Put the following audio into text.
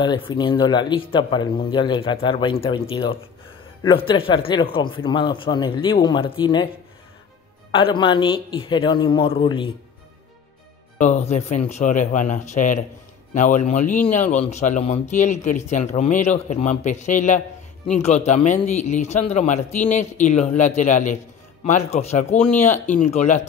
Definiendo la lista para el Mundial de Qatar 2022. Los tres arqueros confirmados son el Dibu Martínez, Armani y Gerónimo Rulli. Los defensores van a ser Nahuel Molina, Gonzalo Montiel, Cristian Romero, Germán Pezzella, Nico Otamendi, Lisandro Martínez y los laterales Marcos Acuña y Nicolás.